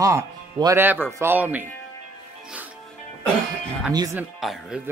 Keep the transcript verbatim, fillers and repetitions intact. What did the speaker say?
Whatever, follow me. I'm using them.